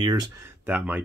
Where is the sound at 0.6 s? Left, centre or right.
Centre.